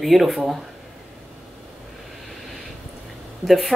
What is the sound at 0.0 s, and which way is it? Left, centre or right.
Speech, centre.